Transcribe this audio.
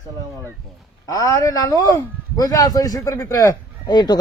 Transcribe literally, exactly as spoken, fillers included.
আসসালামু আলাইকুম। আরে নানু, কই যা আছো এই শীতের ভিতরে? এই।